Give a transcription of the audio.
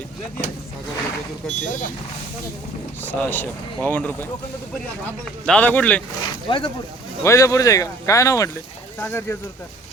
652 रुपये. दादा कुठले? वैजापूर. वैजापूरचे आहे का? काय नाव म्हटले? सागर जेजूरकर.